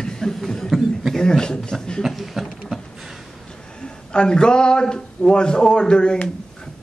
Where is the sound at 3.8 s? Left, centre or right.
Left.